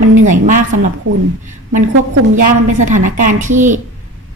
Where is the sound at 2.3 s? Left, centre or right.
Right.